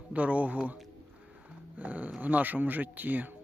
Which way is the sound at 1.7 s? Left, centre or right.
Right.